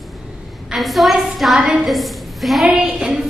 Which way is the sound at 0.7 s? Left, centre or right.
Centre.